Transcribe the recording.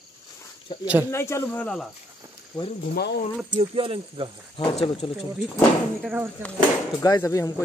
चल नहीं चालू भला लाला वही घुमाओ उन्होंने पियो पियो लेन। हाँ चलो चलो चलो। अभी 300 मीटर और चलना। तो गाइस अभी हमको।